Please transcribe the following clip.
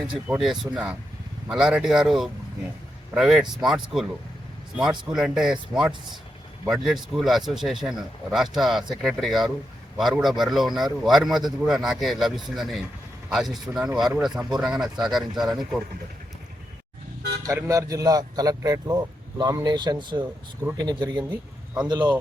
నుంచి పోటీ చేస్తున్న మల్లారెడ్డి గారు private smart school అంటే smart budget school association రాష్ట్ర సెక్రటరీ గారు, వారు కూడా బరిలో ఉన్నారు. వారి మద్దతు కూడా నాకే లభిస్తుందని ఆశిస్తున్నాను. వారు కూడా సంపూర్ణంగా నాకు సహకరించాలని కోరుకుంటున్నాను. కరీంనగర్ జిల్లా కలెక్టరేట్లో నామినేషన్స్ స్క్రూటినీ జరిగింది. అందులో